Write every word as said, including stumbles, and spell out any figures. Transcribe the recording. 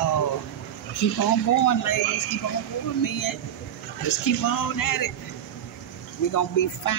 Keep on going, ladies. Keep on going, men. Just keep on at it. We're gonna be fine.